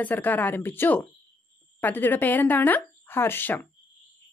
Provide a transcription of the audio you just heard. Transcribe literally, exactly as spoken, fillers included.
സർക്കാർ ആരംഭിച്ചു. പദ്ധതിയുടെ പേരെന്താണ്? ഹർഷം.